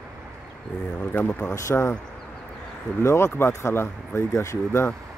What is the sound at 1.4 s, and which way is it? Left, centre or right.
Speech, left.